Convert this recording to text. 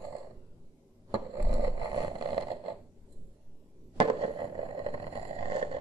(no speech)